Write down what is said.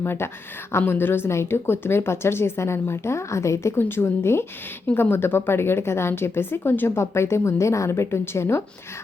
అనమాట. ఆ ముందు రోజు నైట్ కొత్తిమీర పచ్చడి చేశాను అనమాట. అదైతే కొంచెం ఉంది. ఇంకా ముద్దపప్పు అడిగాడు కదా అని చెప్పేసి కొంచెం పప్పు అయితే ముందే నానబెట్టి ఉంచాను.